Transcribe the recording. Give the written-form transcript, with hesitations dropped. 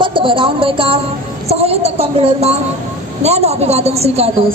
भएर आउनुभएका सहयोद्धा कमरेडहरूमा न्यानो अभिवादन स्वीकार्नुहोस्।